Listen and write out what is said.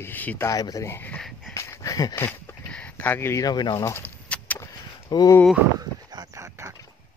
สิตายไปซะนี่ คักอีหลีเนาะพี่น้องเนาะ โอ้ คักคักคัก